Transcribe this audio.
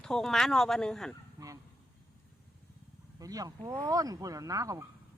ทงมาเนาะว่าหนึ่งหั่น แม่น ไปเลี้ยงพู้น พู้นน่ะ นาเขา